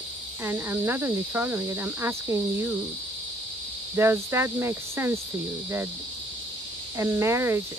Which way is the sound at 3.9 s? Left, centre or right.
Centre.